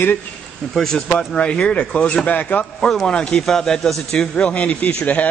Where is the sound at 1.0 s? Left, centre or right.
Left.